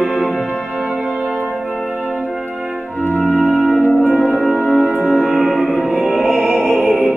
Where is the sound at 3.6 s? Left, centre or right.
Centre.